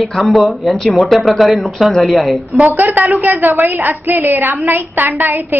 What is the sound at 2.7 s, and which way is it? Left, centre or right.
A woman's voice, right.